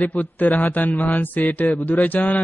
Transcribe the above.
සාරිපුත්ත රහතන් වහන්සේට බුදුරජාණන්.